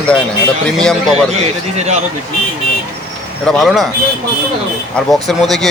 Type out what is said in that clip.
দেয় না, এটা প্রিমিয়াম কভার। এটা ভালো না? আর বক্সের মধ্যে কি?